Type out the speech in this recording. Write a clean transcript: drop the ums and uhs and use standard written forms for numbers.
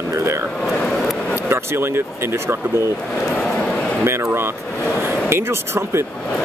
Under there. Darksteel Ingot, indestructible, Mana Rock. Angel's Trumpet.